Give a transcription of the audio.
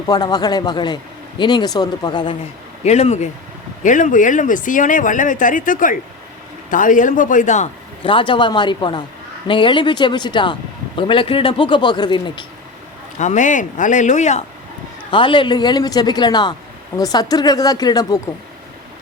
போன மகளே மகளே, இனி இங்கே சோர்ந்து போகாதங்க. எழும்புங்க, எழும்பு எழும்பு, சியோனே வல்லமை தரித்துக்கொள். தாவீது எழும்ப போய் தான் ராஜாவாக மாறி போனான். நீங்கள் எழும்பி செபிச்சிட்டா உங்கள் மேலே கிரீடம் பூக்க போகிறது இன்னைக்கு. ஆமென். அல்லேலூயா, அல்லேலூயா. எழும்பி செபிக்கலைன்னா உங்கள் சத்துருக்களுக்கு தான் கிரீடம் பூக்கும்.